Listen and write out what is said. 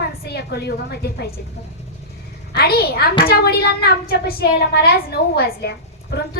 माणसं या कलियुगामध्ये पाहिजेत बघा. आणि आमच्या वडिलांना आमच्यापाशी यायला महाराज 9 वाजल्या, परंतु.